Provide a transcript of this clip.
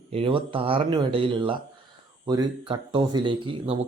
76-നും ഇടയിലുള്ള ഒരു കട്ട് ഓഫിലേക്ക് നമുക്ക്.